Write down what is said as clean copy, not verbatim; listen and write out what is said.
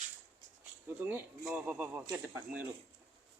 ดูตรงนี้บอบอบอเชือดจะปักมือลูก